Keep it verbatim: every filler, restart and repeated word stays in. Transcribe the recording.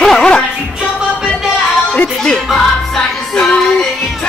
ほらほら。 Let's do.